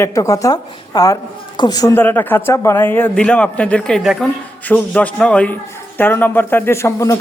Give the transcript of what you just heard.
একটা কথা। আর খুব সুন্দর একটা খাঁচা বানিয়ে দিলাম আপনাদেরকে। এই দেখুন, খুব 10 ওই 13 নম্বর তার দিয়ে সম্পূর্ণ।